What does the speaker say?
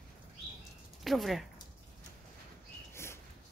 Get over there.